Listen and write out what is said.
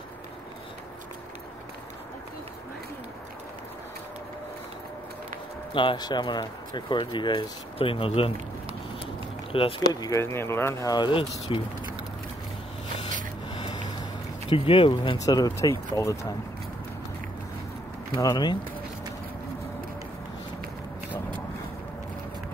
No, actually, I'm going to record you guys putting those in. Because that's good. You guys need to learn how it is to give instead of take all the time. You know what I mean? So.